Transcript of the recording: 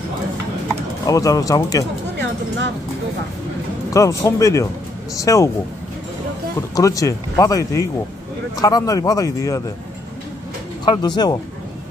아빠 잡을게. 섞으면 좀 나, 녹아. 그럼 손 베려. 세우고. 그렇지. 바닥에 대이고. 칼 한 날이 바닥에 대야 돼. 팔 더 세워.